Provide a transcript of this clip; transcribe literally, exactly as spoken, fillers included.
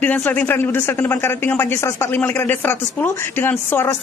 Dengan sleting friendly bulu sleting depan karet pinggang panjang seratus empat puluh lima, lingkar dada seratus sepuluh dengan Swarovski.